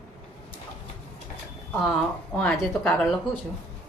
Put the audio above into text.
હું આજે તો કાગળ લખું છું.